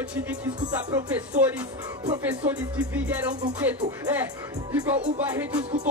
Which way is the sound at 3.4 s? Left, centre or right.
Centre.